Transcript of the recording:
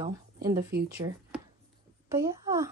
In the future. But yeah.